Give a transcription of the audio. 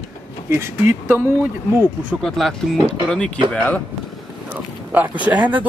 És itt amúgy mókusokat láttunk múltkor a Nikivel. Ákos, el ne.